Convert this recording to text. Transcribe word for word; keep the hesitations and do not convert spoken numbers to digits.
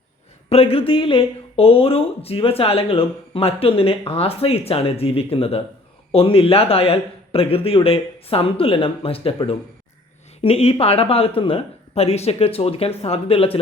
പ്രകൃതിയിലെ ഓരോ ജീവജാലങ്ങളും മറ്റൊന്നിനെ ആശ്രയിച്ചാണ് ജീവിക്കുന്നത്. ഒന്നില്ലാതായാൽ പ്രകൃതിയുടെ സന്തുലനം നഷ്ടപ്പെടും. ഇനി ഈ പാഠഭാഗത്തുനിന്ന് പരീക്ഷയ്ക്ക് ചോദിക്കാൻ സാധ്യതയുള്ള ചില